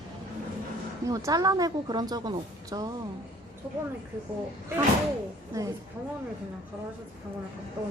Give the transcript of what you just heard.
이거 잘라내고 그런 적은 없죠? 저번에 그거 빼고 네. 거기서 병원을 그냥 가라 하셔서 병원을 갔다.